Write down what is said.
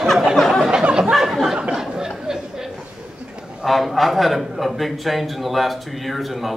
I've had a big change in the last 2 years in my